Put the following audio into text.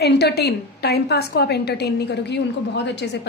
Entertain, time pass को आप entertain नहीं करोगे, उनको बहुत अच्छे से।